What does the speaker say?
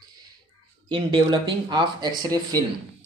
In developing of X-ray film.